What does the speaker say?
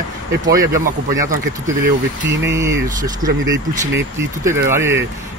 E poi abbiamo accompagnato anche tutte delle ovettine, scusami, dei pulcinetti, tutte le varie.